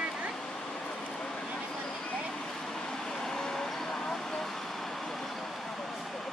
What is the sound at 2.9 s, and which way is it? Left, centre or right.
Vehicle, centre.